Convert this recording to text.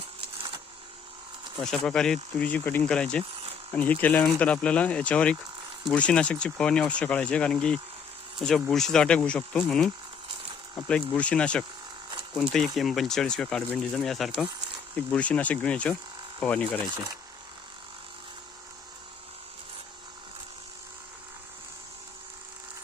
अशा प्रकारे तुरीची कटिंग करायची आणि हे केल्यानंतर आपल्याला याच्यावर एक बुरशीनाशकची फवारणी आवश्यक करायची आहे, कारण की याच्यावर बुरशीचा अटॅक होऊ शकतो. म्हणून आपलं एक बुरशीनाशक कोणतंही एक M45 किंवा कार्बेन्डिझम यासारखं एक बुरशीनाशक घेऊन याच्यावर फवारणी करायची आहे.